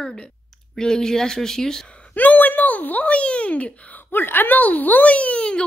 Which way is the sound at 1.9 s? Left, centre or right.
Left.